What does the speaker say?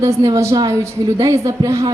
Зневажають, людей запрягають.